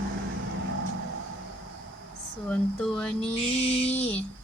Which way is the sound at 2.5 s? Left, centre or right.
Centre.